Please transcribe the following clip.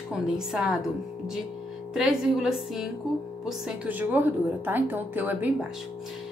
Condensado de 3,5% de gordura, tá? Então, o teu é bem baixo.